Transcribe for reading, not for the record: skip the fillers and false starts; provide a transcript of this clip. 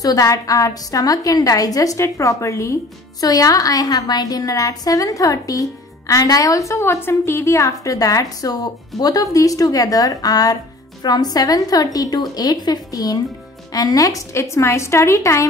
So that our stomach can digest it properly. So yeah, I have my dinner at 7:30 and I also watch some TV after that. So both of these together are from 7:30 to 8:15. And next it's my study time.